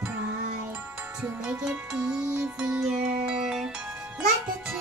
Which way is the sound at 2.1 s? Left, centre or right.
Right.